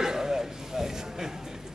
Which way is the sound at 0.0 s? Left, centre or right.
Centre.